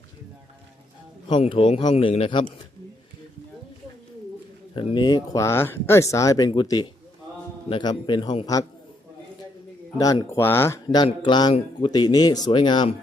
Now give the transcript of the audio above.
ห้องโถงห้องหนึ่งนะครับ อันนี้ขวาเอ้ยซ้ายเป็นกุฏิ นะครับ เป็นห้องพัก ด้านขวาด้านกลางกุฏินี้สวยงาม